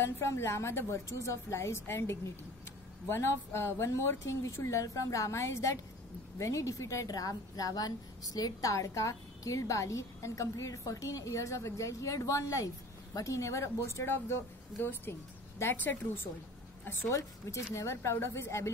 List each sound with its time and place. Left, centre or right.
0.0 s a woman's voice: left
7.1 s a woman's voice: left
17.1 s a woman's voice: left